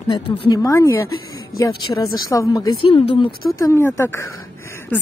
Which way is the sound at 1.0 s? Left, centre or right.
Left.